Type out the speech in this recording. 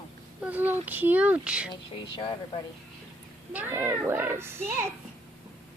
That's so cute. Make sure you show everybody. Okay, where's this?